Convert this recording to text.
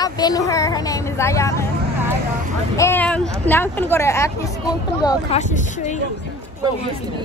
I've been to her. Her name is Ayana. And now I'm gonna go to actual school. I'm gonna go across the street.